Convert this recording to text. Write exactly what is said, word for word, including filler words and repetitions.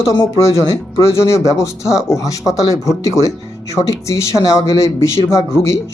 ন্যূনতম প্রয়োজনে প্রয়োজনীয় ব্যবস্থা ও হাসপাতালে ভর্তি করে সঠিক চিকিৎসা নেওয়া গেলে বেশিরভাগ রোগী।